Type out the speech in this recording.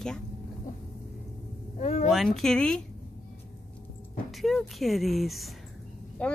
Cat. One kitty, two kitties.